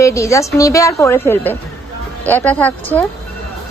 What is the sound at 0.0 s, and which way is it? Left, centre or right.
A woman's voice, centre.